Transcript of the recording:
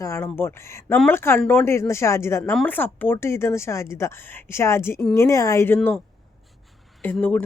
കാണുമ്പോൾ നമ്മൾ കണ്ടുകൊണ്ടിരുന്ന ഷാജിദ, നമ്മൾ സപ്പോർട്ട് ചെയ്തിരുന്ന ഷാജി ഇങ്ങനെ ആയിരുന്നു എന്നുകൂടി.